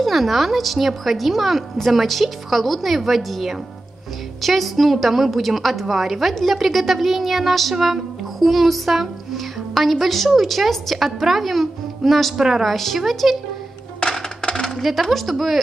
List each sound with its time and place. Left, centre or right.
0.0 s a child's voice: centre
7.8 s music: centre
10.3 s a child's voice: centre
12.4 s a woman's voice: centre
12.6 s a child's voice: centre
14.4 s coin: left
14.8 s a child's voice: centre